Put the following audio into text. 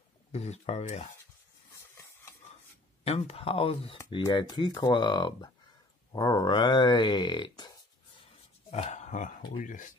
This is probably a Mpow VIP Club. All right. We just